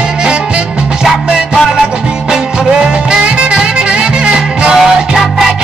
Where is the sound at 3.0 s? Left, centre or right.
Centre.